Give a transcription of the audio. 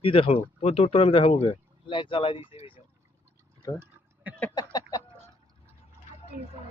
কি দেখাবো? তোর আমি দেখাবো কে? লাইট জ্বালাই দিছে। এটা?